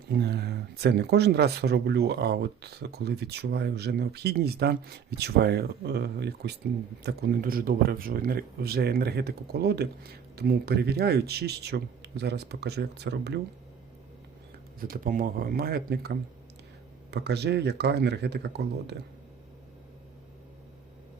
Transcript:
Це не кожен раз роблю, а от коли відчуваю вже необхідність, да, відчуваю якусь таку не дуже добру вже енергетику колоди, тому перевіряю, чищу. Зараз покажу, як це роблю за допомогою маятника. Покажи, яка енергетика колоди.